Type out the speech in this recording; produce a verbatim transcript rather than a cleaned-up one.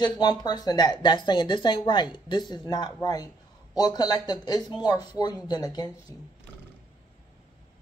Just one person that, that's saying this ain't right. This is not right. Or collective, it's more for you than against you.